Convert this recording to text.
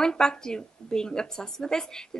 Going back to being obsessed with this,